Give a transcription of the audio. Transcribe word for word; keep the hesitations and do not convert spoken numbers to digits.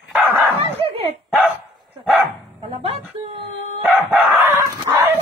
Kepala batu.